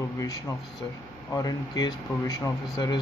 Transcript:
Probation officer, or in case probation officer is.